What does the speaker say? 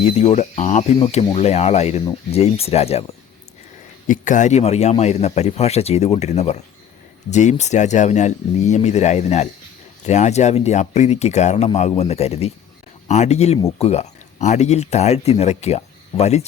രീതിയോട് ആഭിമുഖ്യമുള്ളയാളായിരുന്നു James രാജാവ്. ഇക്കാര്യമറിയാമായിരുന്ന പരിഭാഷ ചെയ്തുകൊണ്ടിരുന്നവർ James രാജാവിനാൽ നിയമിതരായതിനാൽ രാജാവിന്റെ അപ്രീതിക്ക് കാരണമാകുമെന്ന് കരുതി അടിയിൽ മുക്കുക, അടിയിൽ താഴ്ത്തി നിറയ്ക്കുക,